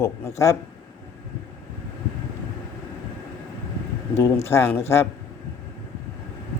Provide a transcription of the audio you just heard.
6นะครับ ดูด้านข้างนะครับ